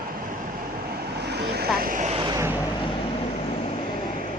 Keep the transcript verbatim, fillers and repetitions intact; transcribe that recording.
Di pa.